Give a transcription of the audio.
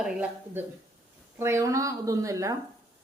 അറിയില്ല, ഇത് റയോണോ ഇതൊന്നുമല്ല.